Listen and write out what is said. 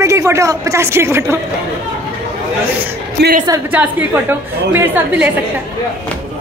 की एक फोटो, 50 की एक फोटो, मेरे साथ 50 की एक फोटो, मेरे साथ भी ले सकता है।